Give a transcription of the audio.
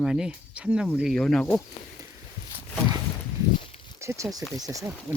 많이 참나물이 연하고 채취할 수가 있어서.